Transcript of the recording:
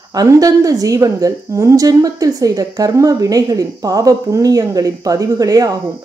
அந்தந்த ஜீவன்கள் முன்ஜென்மத்தில் செய்த கர்ம வினைகளின் பாவ புண்ணியங்களின் பதிவுகளே ஆகும்.